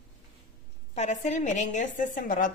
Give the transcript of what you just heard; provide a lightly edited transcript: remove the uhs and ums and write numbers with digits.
Para hacer el merengue, este es en verdad